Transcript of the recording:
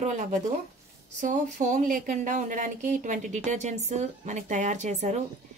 అవ్వదు. So foam లేకుండా ఉండడానికి ఇటువంటి డిటర్జెంట్స్ మనకి తయారు చేశారు.